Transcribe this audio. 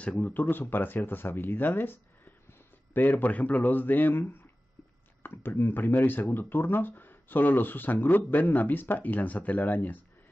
Segundo turno son para ciertas habilidades. Pero por ejemplo los de primero y segundo turnos solo los usan Groot, Venom, Avispa y Lanzatelarañas.